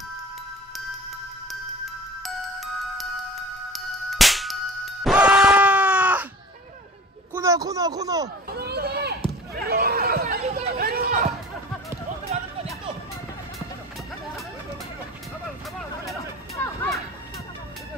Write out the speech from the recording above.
아! 코너 코너 코너.